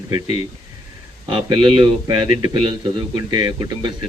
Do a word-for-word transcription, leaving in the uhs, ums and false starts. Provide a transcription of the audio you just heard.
పెట్టి ఆ పిల్లలు, పేదింటి పిల్లలు చదువుకుంటే కుటుంబ స్థితి.